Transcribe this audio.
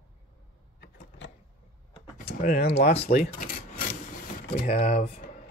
And lastly, we have